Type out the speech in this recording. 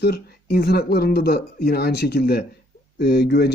İnsan haklarında da yine aynı şekilde güvence.